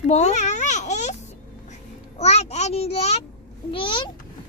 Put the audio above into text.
Ball? Mama is white and black, green.